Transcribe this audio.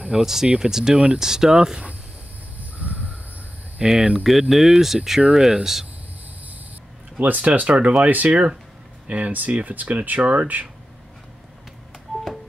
Let's see if it's doing its stuff. And good news, it sure is. Let's test our device here and see if it's going to charge.